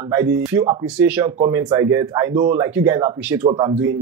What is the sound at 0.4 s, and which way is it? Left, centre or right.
Speech, centre.